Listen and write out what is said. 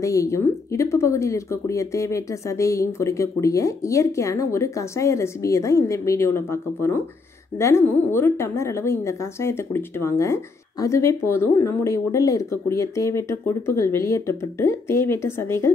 சதையையும் இடுப்பு பகுதியில் இருக்கக்கூடிய தேவையற்ற சதையையும் குறைக்கக்கூடிய இயற்கையான ஒரு கஷாய ரெசிபியை தான் இந்த வீடியோவில் பார்க்க போகிறோம். தினமும் ஒரு டம்ளர் அளவு இந்த கஷாயத்தை குடிச்சிட்டு வாங்க, அதுவே போதும். நம்முடைய உடலில் இருக்கக்கூடிய தேவையற்ற கொழுப்புகள் வெளியேற்றப்பட்டு தேவையற்ற சதைகள்